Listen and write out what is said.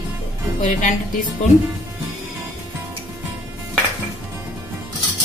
ഒരു 2 ടീസ്പൂൺ.